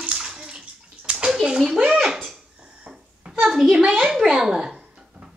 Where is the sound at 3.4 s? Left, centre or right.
Centre.